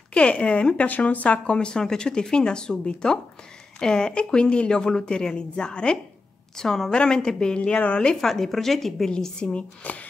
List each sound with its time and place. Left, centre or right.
0.1 s speech: left
8.2 s a woman's voice: centre
9.1 s speech: centre